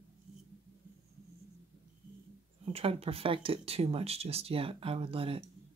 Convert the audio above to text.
Don't try to perfect it too much just yet. I would let it.